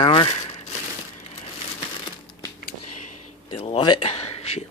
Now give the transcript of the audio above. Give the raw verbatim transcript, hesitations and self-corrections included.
Hour. They love it. She